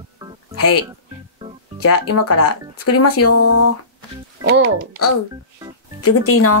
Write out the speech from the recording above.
はい。じゃあ今から作りますよ。おう。おう。作っていいの？